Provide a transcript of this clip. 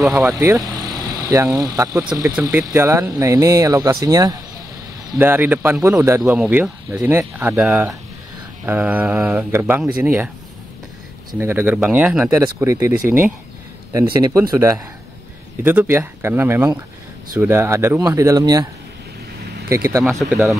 Khawatir yang takut sempit-sempit jalan. Nah, ini lokasinya dari depan pun udah dua mobil. Di sini ada gerbang di sini ya. Di sini ada gerbangnya, nanti ada security di sini. Dan di sini pun sudah ditutup ya, karena memang sudah ada rumah di dalamnya. Oke, kita masuk ke dalam.